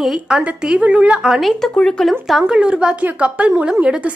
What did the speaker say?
அந்த தீவில் உள்ள அனைத்து குழுக்களும் தாங்கள் உருவாக்கிய கப்பல் மூலம் எடுத்து